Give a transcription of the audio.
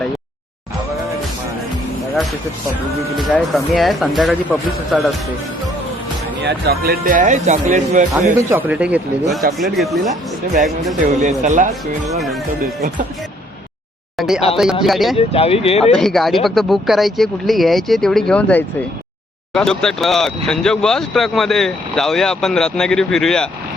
बघा तिथे पब्लिक बिब्लिक आहे, कमी आहे. संध्याकाळची पब्लिक सुसाट असते. आणि आज चॉकलेट डे आहे, चॉकलेट. आम्ही पण चॉकलेट घेतलेली. चॉकलेट घेतली ना, तिथे बॅग मध्ये ठेवली आहे. चला, तुम्ही नंतर देतो. आता ही गाडी आहे. चावी घे रे. आता ही गाडी फक्त बुक करायची, कुठली घ्यायची तेवढी घेऊन जायचंय. संजोगचा ट्रक, संजोग बस ट्रक मध्ये जाऊया आपण, रत्नागिरी फिरूया.